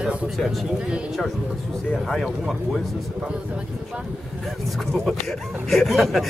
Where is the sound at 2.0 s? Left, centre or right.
Centre.